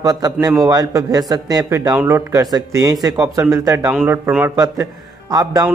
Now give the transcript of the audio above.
पत्र अपने मोबाइल पर भेज सकते हैं, फिर डाउनलोड कर सकते हैं। यहीं से एक ऑप्शन मिलता है डाउनलोड प्रमाण पत्र, आप डाउनलोड।